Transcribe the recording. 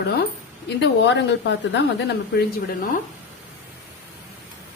இந்த ஓரங்கள் பார்த்து தான் வந்து நம்ம பிழிஞ்சு விடணும்.